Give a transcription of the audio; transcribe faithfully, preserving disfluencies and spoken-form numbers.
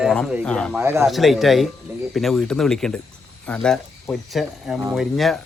പോണം. ആ, കുറച്ച് ലേറ്റായി. പിന്നെ വീട്ടിൽ നിന്ന് വിളിക്കുന്നുണ്ട്. നല്ല പൊരിച്ച ആ, മൊരിഞ്ഞ.